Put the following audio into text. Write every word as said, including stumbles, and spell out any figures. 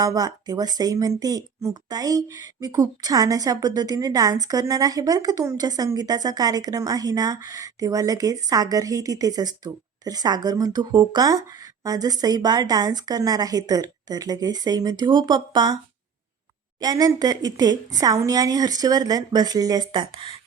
वा. तेव्हा सई म्हणते, मुक्ताई, मी खूप छान अशा पद्धतीने डान्स करणार आहे बरं का, तुमच्या संगीताचा कार्यक्रम आहे ना. तेव्हा लगेच सागरही तिथेच असतो. तर सागर म्हणतो, हो का, माझं सई बाळ डान्स करणार आहे तर. तर लगेच सई म्हणते, हो पप्पा. त्यानंतर इथे सावनी आणि हर्षवर्धन बसलेले असतात.